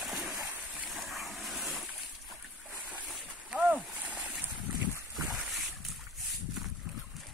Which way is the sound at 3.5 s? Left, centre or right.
Right.